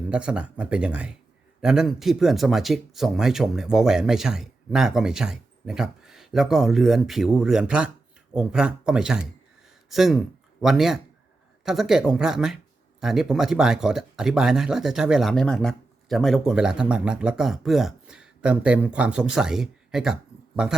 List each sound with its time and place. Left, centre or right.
0.1 s speech: centre